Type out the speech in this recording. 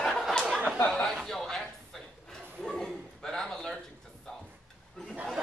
I like your accent, but I'm allergic to salt.